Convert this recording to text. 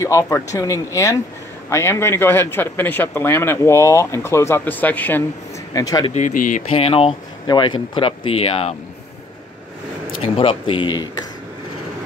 You all for tuning in. I am going to go ahead and try to finish up the laminate wall and close out this section and try to do the panel. That way I can put up the